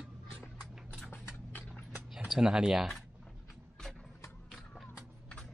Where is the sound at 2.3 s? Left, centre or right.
Centre.